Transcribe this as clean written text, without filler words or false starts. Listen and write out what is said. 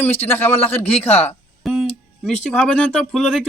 মিষ্টি না খা, আমার লাখের ঘি খা। মিষ্টি খাবে না তো ফুলের।